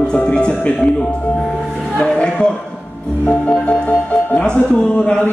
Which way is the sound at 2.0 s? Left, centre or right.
Centre.